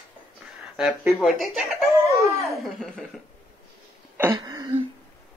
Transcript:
Happy birthday.